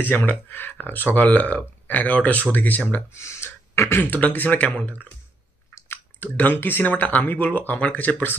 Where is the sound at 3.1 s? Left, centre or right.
Left.